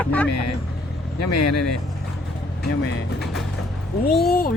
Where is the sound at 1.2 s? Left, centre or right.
Left.